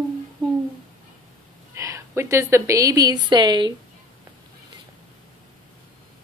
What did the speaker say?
What does the baby say?